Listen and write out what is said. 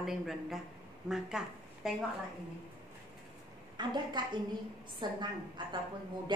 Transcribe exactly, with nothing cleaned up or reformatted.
Paling rendah. Maka tengoklah ini. Adakah ini senang ataupun mudah?